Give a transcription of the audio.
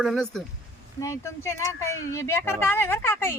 नसतं. नाही, तुमचे ना काही हे बेकार काम आहे बरं का काही.